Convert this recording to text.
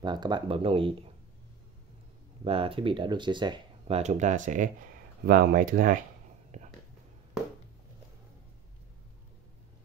Và các bạn bấm đồng ý. Và thiết bị đã được chia sẻ và chúng ta sẽ vào máy thứ hai.